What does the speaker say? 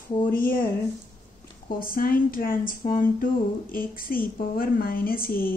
Fourier cosine transform to x e power minus.